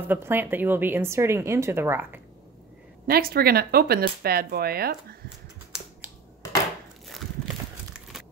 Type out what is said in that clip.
The plant that you will be inserting into the rock. Next, we're going to open this bad boy up.